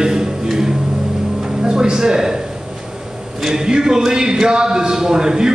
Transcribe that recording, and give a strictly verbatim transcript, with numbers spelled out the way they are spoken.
You. That's what he said. If you believe God this morning, if you